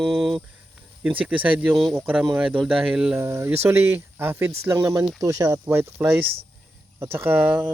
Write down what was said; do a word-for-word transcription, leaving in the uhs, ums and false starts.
insecticide yung okra mga idol dahil uh, usually aphids lang naman to siya at white flies at saka.